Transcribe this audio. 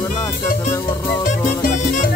Velázquez, se ve borroso la.